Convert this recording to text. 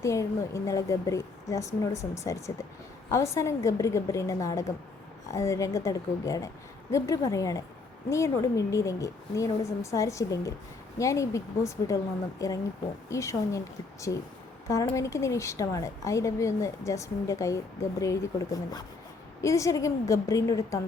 ആയിരുന്നു ഇന്നലെ ഗബ്രി ജാസ്മിനോട് സംസാരിച്ചത്. അവസാനം ഗബ്രീന്റെ നാടകം രംഗത്തെടുക്കുകയാണ്. ഗബ്രി പറയാണ്, നീ എന്നോട് മിണ്ടിയില്ലെങ്കിൽ, നീ എന്നോട് സംസാരിച്ചില്ലെങ്കിൽ ഞാൻ ഈ ബിഗ് ബോസ് വീട്ടിൽ നിന്നും ഇറങ്ങിപ്പോവും. ഈ ഷോ ഞാൻ ക്വിറ്റ് ചെയ്യും. കാരണം എനിക്ക് നിന്നെ ഇഷ്ടമാണ്. I love you എന്ന് ജാസ്മിന്റെ കയ്യിൽ ഗബ്രി എഴുതി കൊടുക്കുന്നുണ്ട്. ഇത് ശരിക്കും ഗബ്രീന്റെ ഒരു